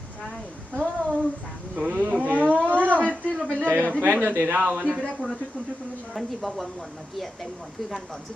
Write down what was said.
ใช่ โอ้ สามี อืม ที่เราไปเลือก แต่แฟนจะติดเรานะ ที่ไปได้คนละชุดคนชุดคนละชุด มันที่บอกว่าหมวนเมื่อกี้แต่หมวนคือขั้นตอนสุด